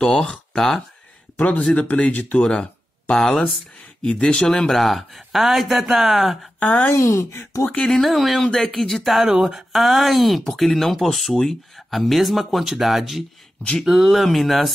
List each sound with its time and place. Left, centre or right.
0.0 s speech: centre
1.7 s speech: left
2.4 s speech: centre
4.5 s speech: centre
6.6 s a woman's voice: left
6.9 s speech: left
7.9 s speech: centre